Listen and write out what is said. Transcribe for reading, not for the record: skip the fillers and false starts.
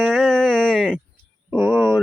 ও।